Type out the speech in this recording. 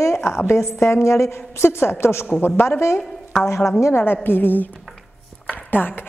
A abyste je měli sice trošku od barvy, ale hlavně nelepivý. Tak.